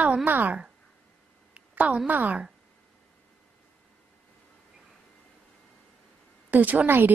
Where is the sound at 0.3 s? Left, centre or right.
Right.